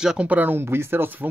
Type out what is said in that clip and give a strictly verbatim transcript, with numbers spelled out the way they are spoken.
Já compraram um blister ou se vão.